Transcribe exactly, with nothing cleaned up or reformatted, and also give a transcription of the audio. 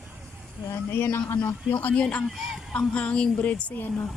Ayan, ayan ang ano, yung ano yun, ang, ang hanging bridge, ayan o.